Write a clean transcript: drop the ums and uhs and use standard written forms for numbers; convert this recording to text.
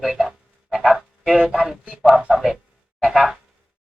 ด้วยกันนะครับ เจอกันที่ความสำเร็จนะครับ